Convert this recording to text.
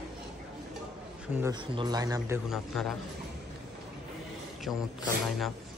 সুন্দর সুন্দর line up দেখুন আপনারা, চমৎকার লাইন আপ।